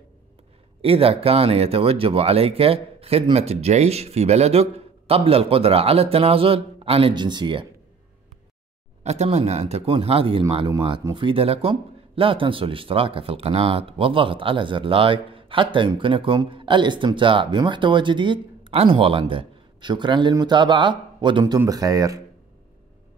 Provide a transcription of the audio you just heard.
إذا كان يتوجب عليك خدمة الجيش في بلدك قبل القدرة على التنازل عن الجنسية. أتمنى أن تكون هذه المعلومات مفيدة لكم. لا تنسوا الاشتراك في القناة والضغط على زر لايك حتى يمكنكم الاستمتاع بمحتوى جديد عن هولندا. شكرا للمتابعة ودمتم بخير.